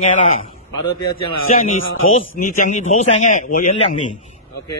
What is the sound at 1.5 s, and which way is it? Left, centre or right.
A man's voice, left.